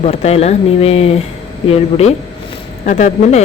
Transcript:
ಬರ್ತಾಯಿಲ್ಲ, ನೀವೇ ಹೇಳ್ಬಿಡಿ. ಅದಾದಮೇಲೆ.